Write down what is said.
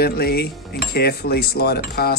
Gently and carefully slide it past.